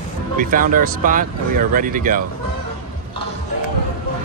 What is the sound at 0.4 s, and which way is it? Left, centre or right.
Speech, right.